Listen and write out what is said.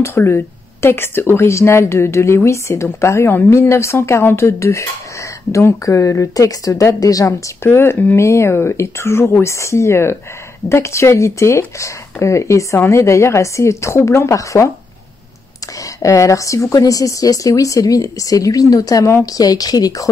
Le texte original de Lewis est donc paru en 1942. Donc le texte date déjà un petit peu, mais est toujours aussi d'actualité. Et ça en est d'ailleurs assez troublant parfois. Alors si vous connaissez C.S. Lewis, c'est lui notamment qui a écrit les